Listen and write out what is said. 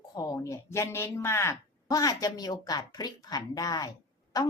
ครองเนี่ยอย่าเน้นมาก เพราะอาจจะมีโอกาสพลิกผันได้ ต้อง